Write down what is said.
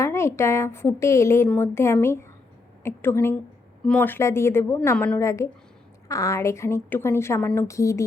আর এটা ফুটে এলে এর মধ্যে আমি একটুখানি মশলা দিয়ে দেবো নামানোর আগে। আর এখানে একটুখানি সামান্য ঘি দিয়ে।